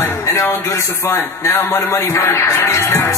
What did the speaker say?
And I don't do this for fun. Now I'm on the money run. Shorty is not.